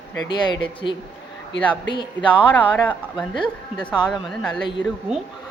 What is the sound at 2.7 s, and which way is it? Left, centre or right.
Speech, centre.